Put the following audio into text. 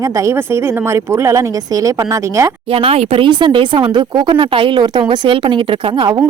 தயவு செய்து இந்த மாதிரி பொருளெல்லாம் நீங்கள் சேலே பண்ணாதீங்க. ஏன்னா இப்போ ரீசெண்ட் டேஸாக வந்து கோகோனட் ஆயில் ஒருத்தவங்க சேல் பண்ணிக்கிட்டு இருக்காங்க. அவங்க.